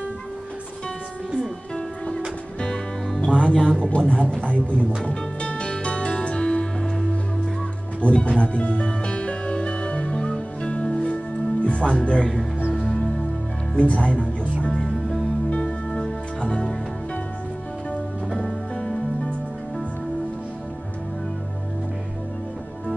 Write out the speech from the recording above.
Maanyahan ko po lahat na tayo po yumuko. Puri po natin i-funder yung mensahe ng Diyos sa atin. Hallelujah.